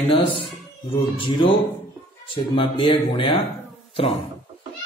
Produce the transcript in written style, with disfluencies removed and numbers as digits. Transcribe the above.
Minus root 0 છેદમાં 2 ગુણ્યા 3.